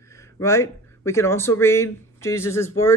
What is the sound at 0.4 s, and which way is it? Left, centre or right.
Speech, centre.